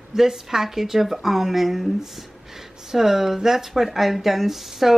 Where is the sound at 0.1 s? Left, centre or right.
Centre.